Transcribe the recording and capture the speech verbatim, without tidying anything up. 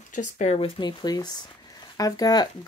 Just bear with me, please. I've got